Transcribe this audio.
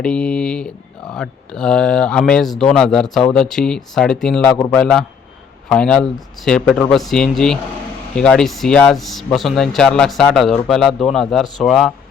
गाडी अमेज 2014ची 3.5 लाख रुपयाला final, petrol plus CNG. ही गाडी सियाज बसून जाईल 4,60,000 रुपयाला, 2016.